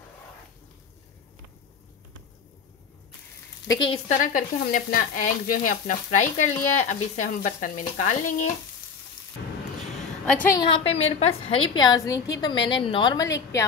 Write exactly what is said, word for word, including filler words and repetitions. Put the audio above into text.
देखिए इस तरह करके हमने अपना एग जो है अपना फ्राई कर लिया है। अब इसे हम बर्तन में निकाल लेंगे। अच्छा, यहाँ पे मेरे पास हरी प्याज नहीं थी तो मैंने नॉर्मल एक प्याज।